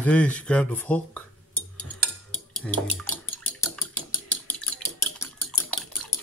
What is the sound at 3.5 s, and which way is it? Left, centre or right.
Dishes, centre.